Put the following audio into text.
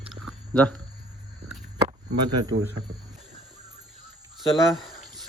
जा. बस तेवढं साखर. चला.